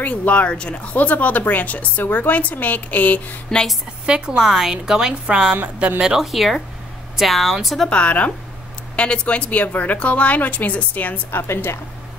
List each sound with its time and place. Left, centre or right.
0.0 s a woman's voice: left
0.9 s a woman's voice: left
3.5 s a woman's voice: centre
4.0 s a woman's voice: centre
7.9 s a woman's voice: left
11.3 s a woman's voice: left